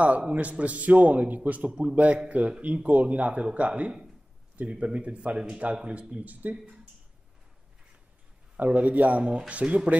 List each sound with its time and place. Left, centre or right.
0.0 s a man's voice: right
6.4 s a man's voice: right
8.5 s a man's voice: right